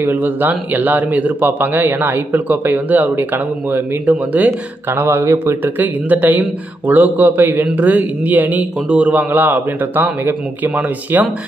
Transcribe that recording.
வெல்வது தான் எல்லாருமே எதிர்பார்ப்பாங்க. ஏன்னா ஐபிஎல் கோப்பை வந்து அவருடைய கனவு மீண்டும் வந்து கனவாகவே போயிட்டுருக்கு. இந்த டைம் உலகக்கோப்பை வென்று இந்திய அணி கொண்டு வருவாங்களா அப்படின்றது தான் மிக முக்கியமான விஷயம்.